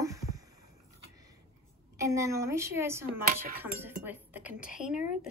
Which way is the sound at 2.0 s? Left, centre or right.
Centre.